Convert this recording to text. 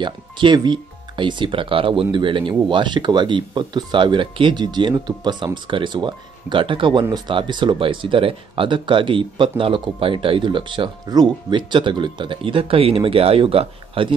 KVIC ಪ್ರಕಾರ ಒಂದು ವೇಳೆ ನೀವು ವಾರ್ಷಿಕವಾಗಿ 20,000 ಕೆಜಿ ಜೇನುತುಪ್ಪ ಸಂಸ್ಕರಿಸುವ ಘಟಕವನ್ನು ಸ್ಥಾಪಿಸಲು ಬಯಸಿದರೆ ಅದಕ್ಕಾಗಿ 24.5 ಲಕ್ಷ ರು ವೆಚ್ಚ ತಗುಲುತ್ತದೆ. ಇದಕ್ಕಾಗಿ ನಿಮಗೆ ಆಯೋಗ